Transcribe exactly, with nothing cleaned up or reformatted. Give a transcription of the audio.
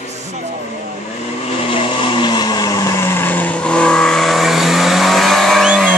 (no speech)